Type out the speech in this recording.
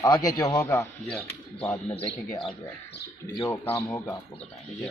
आगे जो होगा बाद में देखेंगे, आगे आपको जो काम होगा आपको बताएंगे।